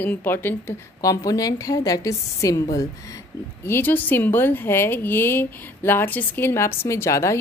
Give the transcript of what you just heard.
Important component है, that is symbol. ये जो सिंबल है ये large scale maps में ज़्यादा।